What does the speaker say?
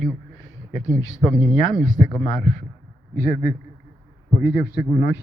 Jakimiś wspomnieniami z tego marszu i żeby powiedział w szczególności.